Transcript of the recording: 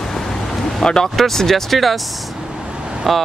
Our doctor suggested us.